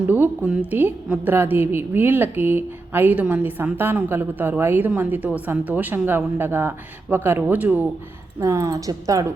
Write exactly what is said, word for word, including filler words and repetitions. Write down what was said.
కుంతి, ముద్రాదేవి వీళ్ళకి ఐదు మంది సంతానం కలుగుతారు. ఐదు మందితో సంతోషంగా ఉండగా ఒకరోజు చెప్తాడు.